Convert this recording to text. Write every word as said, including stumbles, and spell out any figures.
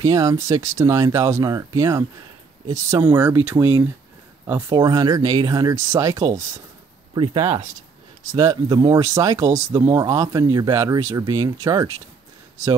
P M, six to nine thousand R P M, it's somewhere between uh, four hundred and eight hundred cycles. Pretty fast. So that the more cycles, the more often your batteries are being charged. So